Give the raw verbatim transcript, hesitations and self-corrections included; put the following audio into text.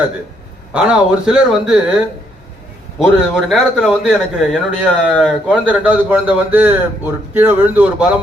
ஆனா ஒரு சிலர் வந்து ஒரு ஒரு நேரத்துல வந்து எனக்கு என்னுடைய குழந்தை, ரெண்டாவது குழந்தை வந்து ஒரு கீழே விழுந்து ஒரு பலம்.